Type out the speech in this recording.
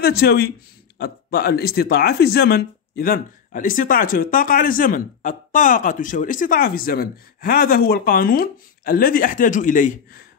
تساوي؟ الاستطاعة في الزمن. إذن الاستطاعة تساوي الطاقة على الزمن، الطاقة تساوي الاستطاعة في الزمن. هذا هو القانون الذي أحتاج إليه.